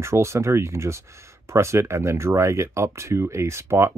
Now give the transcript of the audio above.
Control Center. You can just press it and then drag it up to a spot.